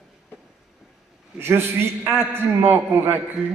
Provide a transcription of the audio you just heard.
Je suis intimement convaincu.